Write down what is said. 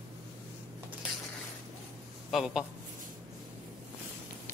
爸爸抱。